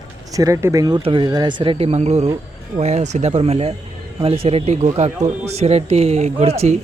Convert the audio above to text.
ಶಿರಹಟ್ಟಿ ಬೆಂಗಳೂರು ತೆಗೆದಿದ್ದಾರೆ. ಶಿರಹಟ್ಟಿ ಮಂಗಳೂರು ವಯಾ ಸಿದ್ದಾಪುರ ಮೇಲೆ, ಆಮೇಲೆ ಶಿರಹಟ್ಟಿ ಗೋಕಾಕು, ಶಿರಹಟ್ಟಿ ಗೊಡಚಿ.